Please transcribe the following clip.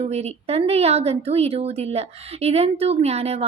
ಇರುವಿರಿ, ತಂದೆಯಾಗಂತೂ ಇರುವುದಿಲ್ಲ. ಇದಂತೂ ಜ್ಞಾನವಾಗಿದೆ.